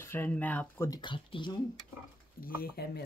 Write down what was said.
Friend मैं आपको दिखाती हूँ, ये है मेरा।